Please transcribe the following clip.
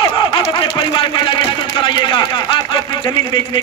आप अपने परिवार का इलाज निःशुल्क कराइएगा। आपको अपनी जमीन बेचने।